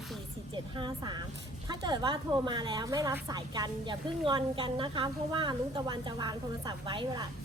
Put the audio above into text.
44753 ถ้าเกิดว่าโทรมาแล้วไม่รับสายกันอย่าเพิ่งงอนกันนะคะ เพราะว่าลุงตะวันจะวางโทรศัพท์ไว้เวลา